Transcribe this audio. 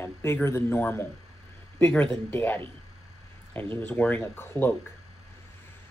Bigger than normal, bigger than Daddy. And he was wearing a cloak.